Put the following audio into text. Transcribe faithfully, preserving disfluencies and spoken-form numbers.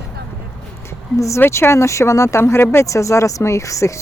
Звичайно, що вона там гребеться, зараз ми їх всіх.